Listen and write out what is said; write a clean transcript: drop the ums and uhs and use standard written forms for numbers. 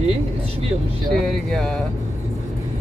Ist schwierig, ja. Schwierig ya.